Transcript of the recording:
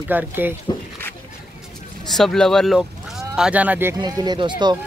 करके सब लवर लोग आ जाना देखने के लिए दोस्तों।